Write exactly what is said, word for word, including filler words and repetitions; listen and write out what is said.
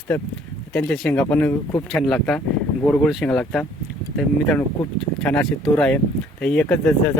तर त्यांच्या शेंगा पण खूप छान लागतात, गोड गोड शेंगा लागतात. तर मित्रांनो, खूप छान अशी तूर आहे. तर एकच.